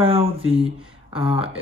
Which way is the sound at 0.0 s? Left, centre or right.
Centre.